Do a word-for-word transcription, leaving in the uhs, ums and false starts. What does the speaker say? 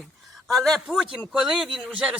Але потім, коли він вже